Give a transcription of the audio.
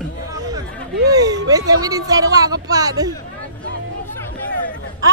We said we didn't say the walk apart.